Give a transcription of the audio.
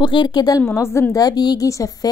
وغير كده المنظم ده بيجي شفاف.